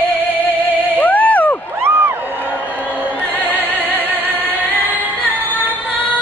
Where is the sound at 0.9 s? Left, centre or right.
Left.